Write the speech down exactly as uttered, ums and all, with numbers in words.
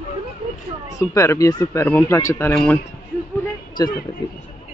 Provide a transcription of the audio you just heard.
Superb, e superb, îmi place tare mult. Ce să vă zic?